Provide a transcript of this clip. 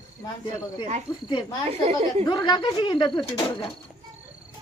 माणसं बघत. दुर्गा कशी हिंडत होती दुर्गा?